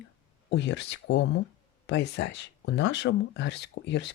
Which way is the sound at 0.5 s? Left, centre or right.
Left.